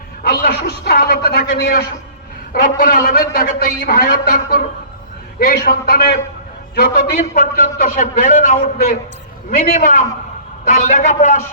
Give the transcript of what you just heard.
আল্লাহ সুস্থ হালতে তাকে নিয়ে আসুন। রব্বুল আলামিন তাকে তাইয়িব হায়াত দান করুন। এই সন্তানের যতদিন পর্যন্ত সে বেড়ে না উঠবে, মিনিমাম তার লেখাপড়া।